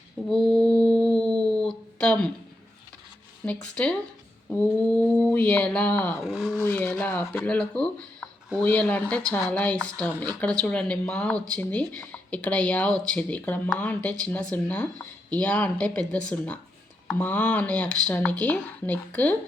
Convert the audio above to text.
ఊతం. నెక్స్ట్ ఊయల. ఊయల పిల్లలకు ఊయల అంటే చాలా ఇష్టం. ఇక్కడ చూడండి, మా వచ్చింది, ఇక్కడ యా వచ్చింది. ఇక్కడ మా అంటే చిన్న సున్నా, యా అంటే పెద్ద సున్నా. మా అనే అక్షరానికి నెక్.